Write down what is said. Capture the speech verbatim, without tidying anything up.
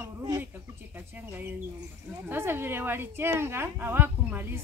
Huruma ikakuja ikajenga hiyo nyumba. Sasa vile walichenga hawakumaliza.